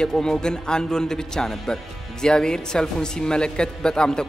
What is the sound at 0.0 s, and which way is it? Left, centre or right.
Speech, centre.